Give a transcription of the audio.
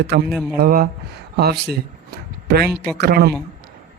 તમને મળવા આવશે. પ્રેમ પ્રકરણમાં.